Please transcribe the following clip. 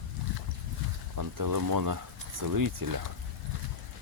Пантелеймона Целителя.